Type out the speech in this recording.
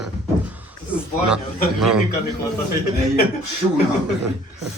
Баня, віника не хватає. Я її пшу нахуй.